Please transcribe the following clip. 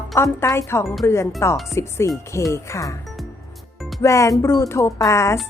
อ้อมใต้ท้องเรือนตอก 14K ค่ะ แหวน blue topaz.